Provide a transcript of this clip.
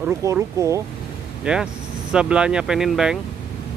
Ruko-ruko ya, sebelahnya Panin Bank.